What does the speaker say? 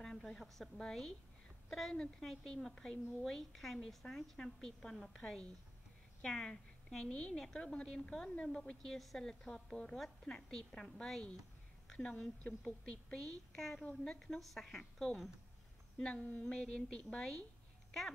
2563ត្រូវនឹងថ្ងៃទី21ខែមេសាឆ្នាំ2020។ ចាថ្ងៃនេះអ្នកគ្រូបង្រៀនកូននៅមុខវិជ្ជាសីលធម៌ពលរដ្ឋថ្នាក់ទី8ក្នុងជំពូកទី2ការរស់នៅក្នុងសហគមន៍និងមេរៀនទី3ការ